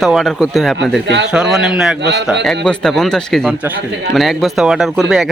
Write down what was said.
Order করতে হয় আপনাদেরকে? সর্বনিম্ন এক বস্তা। এক বস্তা 50 কেজি। 50 কেজি। মানে এক বস্তা অর্ডার করবে।